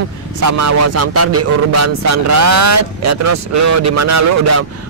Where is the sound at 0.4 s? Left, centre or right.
Right.